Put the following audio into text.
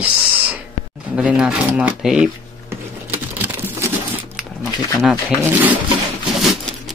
Tanggalin natin yung mga tape para makita natin.